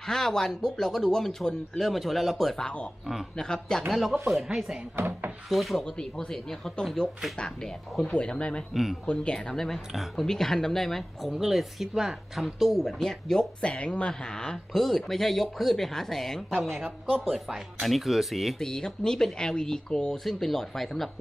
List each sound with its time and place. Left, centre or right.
0.0 s speech: centre
1.9 s speech: centre
3.3 s speech: centre
4.5 s speech: centre
4.9 s speech: right
5.5 s speech: centre
5.9 s speech: centre
10.2 s speech: centre
11.3 s speech: centre
13.7 s speech: left; by 18.6 s centre
18.6 s speech: centre
20.2 s speech: centre